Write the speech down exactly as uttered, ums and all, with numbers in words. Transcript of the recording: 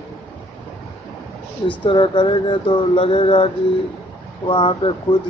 इस तरह करेंगे तो लगेगा कि वहाँ पे खुद।